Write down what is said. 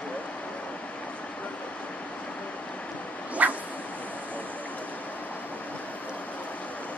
(no speech)